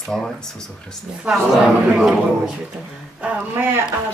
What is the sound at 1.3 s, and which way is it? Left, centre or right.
A man's voice, centre.